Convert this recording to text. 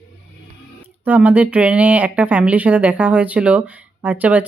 তো আমাদের ট্রেনে একটা ফ্যামিলির সাথে দেখা হয়েছিল, বাচ্চা।